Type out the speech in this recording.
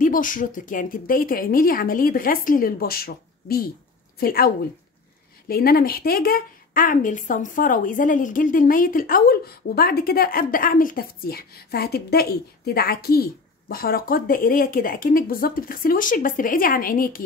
بشرتك، يعني تبداي تعملي عملية غسل للبشره بيه في الأول، لأن أنا محتاجه اعمل صنفره وازالة للجلد الميت الأول، وبعد كده ابدا اعمل تفتيح. فهتبداي تدعكيه بحركات دائريه كده اكنك بالظبط بتغسلي وشك، بس بعيدي عن عينيكي.